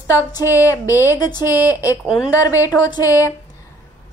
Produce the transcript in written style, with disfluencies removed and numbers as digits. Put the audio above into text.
પુસ્તક છે, બેગ છે, એક ઉંદર બેઠો છે.